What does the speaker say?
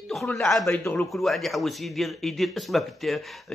يدخلوا اللعابه، يدخلوا كل واحد يحوس يدير اسمه.